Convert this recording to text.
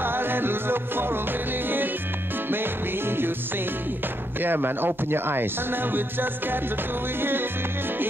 And look for a minute, maybe you see. Yeah, man, open your eyes. And now we just got to do it.